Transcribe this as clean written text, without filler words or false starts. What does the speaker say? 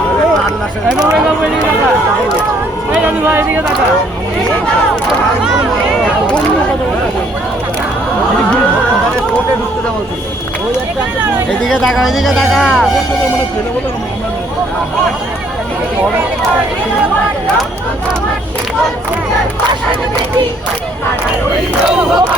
এদিকে তাকা, এদিকে তাকা।